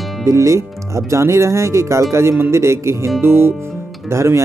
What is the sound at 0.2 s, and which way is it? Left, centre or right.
Speech, right.